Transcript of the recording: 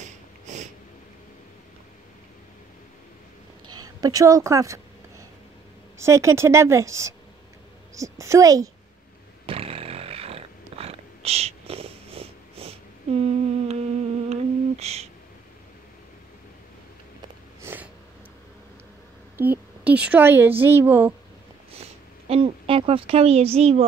Patrol craft Sir Kitts and Nevis 3. Destroyer 0 and aircraft carrier 0.